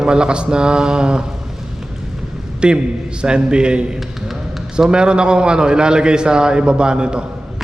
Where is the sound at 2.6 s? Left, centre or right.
Right.